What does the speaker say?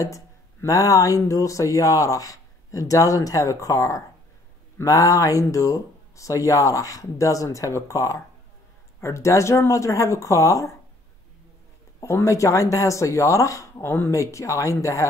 ما عنده سيارة، doesn't have a car. ما عنده سيارة، doesn't have a car. Or does your mother have a car? أمك عندها سيارة؟ أمك عندها.